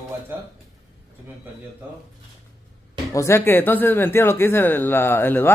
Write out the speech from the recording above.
WhatsApp. Se me perdió todo. O sea que entonces es mentira lo que dice el Eduardo.